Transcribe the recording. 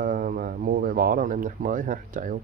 mà mua về bỏ đâu anh em nha, mới ha, chạy.